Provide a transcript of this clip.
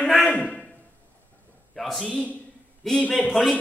Nein! Ja, Sie, liebe Politiker.